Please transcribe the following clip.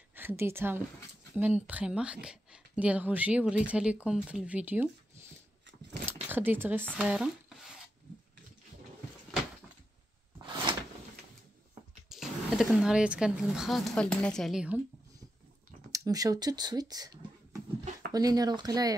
خديتها من بريمارك ديال غوجي، وريتها لكم في الفيديو. خديت غير الصغيرة. هذاك النهاريات كانت المخاطفه البنات عليهم، مشاو tout de suite، وليني راه وقيلا.